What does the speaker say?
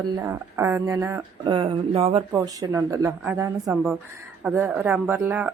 ഞാൻ lower portion ഉണ്ടല്ലോ, അതാണ് സംഭവം. അത് ഒരു അമ്പർല.